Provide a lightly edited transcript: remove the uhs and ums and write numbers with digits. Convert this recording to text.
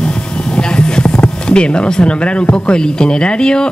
Gracias. Bien, vamos a nombrar un poco el itinerario.